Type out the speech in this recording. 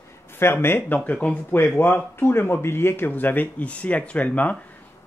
Fermé. Donc, comme vous pouvez voir, tout le mobilier que vous avez ici actuellement.